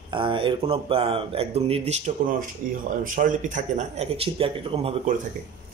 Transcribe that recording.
এর কোনো একদম নির্দিষ্ট কোনো স্বরলিপি থাকে না, এক এক শিল্পী এক এক রকমভাবে করে থাকে।